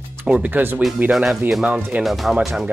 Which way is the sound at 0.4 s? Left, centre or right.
Right.